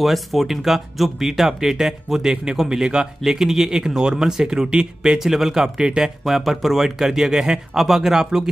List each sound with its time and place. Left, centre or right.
0.0 s speech: centre
6.2 s speech: centre